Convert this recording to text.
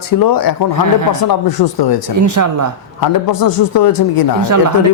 ছিল, এখন 100% আপনি সুস্থ হয়েছেন। ইনশাআল্লাহ। 100% সুস্থ হয়েছেন কিনা? ইনশাআল্লাহ। এর তো।